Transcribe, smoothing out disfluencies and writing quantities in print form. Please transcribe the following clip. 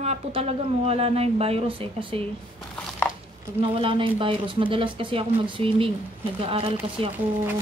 Nga po talaga mawala na yung virus eh, kasi pag nawala na yung virus, madalas kasi ako mag-swimming. Nag-aaral kasi ako.